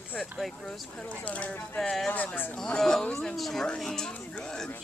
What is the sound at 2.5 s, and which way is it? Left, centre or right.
Speech, centre.